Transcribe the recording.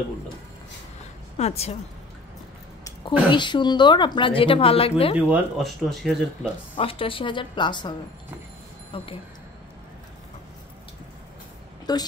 বললাম। আচ্ছা, খুবই সুন্দর। আপনার যেটা ভালো লাগবে। 21 88,000 প্লাস। 88,000 প্লাস হবে। ওকে, তো।